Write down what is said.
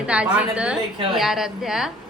दाजी इथं, ही आराध्या.